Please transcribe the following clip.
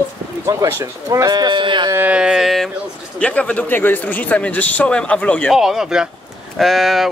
One question. One last question, yeah. Jaka według niego jest różnica między showem a vlogiem? O, dobra.